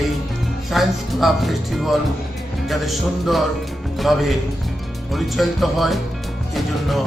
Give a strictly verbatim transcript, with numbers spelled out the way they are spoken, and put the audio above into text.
এই science club festival যাতে সুন্দরভাবে পরিচালিত হয়, এই জন্য।